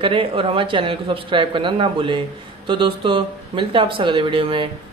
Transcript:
करें और हमारे चैनल को सब्सक्राइब करना ना भूलें। तो दोस्तों मिलते हैं आपसे अगले वीडियो में।